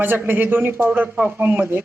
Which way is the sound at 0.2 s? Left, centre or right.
Right.